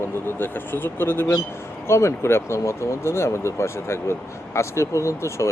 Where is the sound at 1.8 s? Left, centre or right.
Left.